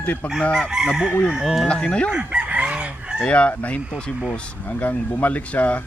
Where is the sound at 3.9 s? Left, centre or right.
Centre.